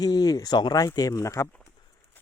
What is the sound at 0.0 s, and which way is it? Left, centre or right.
Speech, left.